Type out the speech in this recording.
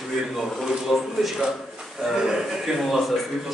Видно, коли була сутичка, кинулася світло.